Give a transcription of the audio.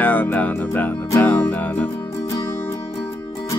Down, down, down, down, down, down.